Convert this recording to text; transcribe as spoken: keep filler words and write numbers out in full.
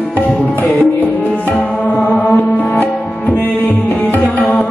झूठे इल्जाम मेरी जान।